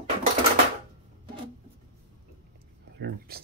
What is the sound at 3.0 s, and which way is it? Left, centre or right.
Speech, right.